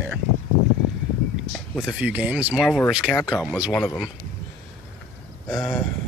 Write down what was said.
With a few games. Marvel vs. Capcom was one of them.